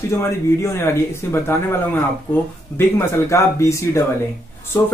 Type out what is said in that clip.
जो हमारी वीडियो होने वाली है इसमें बताने वाला हूँ मैं आपको बिग मसल का BCAA। सो।